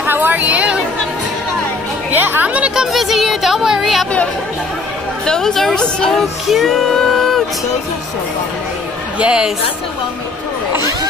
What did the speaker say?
How are you? Yeah, I'm going to come visit you. Don't worry. I'll be over. Those are so cute. Those are so well made. Yes. That's a well-made toy.